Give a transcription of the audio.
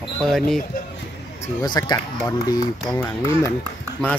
เปอร์นี่ ถือว่าสกัดบอลดีอยู่กองหลังนี่เหมือนมา